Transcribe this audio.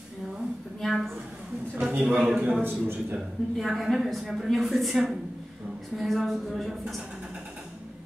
Jo, tak nějak. První 2 roky nebo 3 určitě ne. Já nevím, jsme první oficiální. No. Jsme založili oficiální.